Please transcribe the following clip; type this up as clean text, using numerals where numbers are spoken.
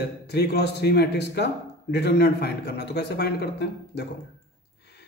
3 × 3 matrix का determinant find करना है, तो कैसे फाइंड करते हैं देखो।